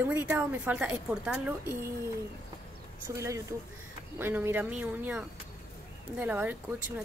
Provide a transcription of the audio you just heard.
Tengo editado, me falta exportarlo y subirlo a YouTube. Bueno, mira mi uña de lavar el coche, me la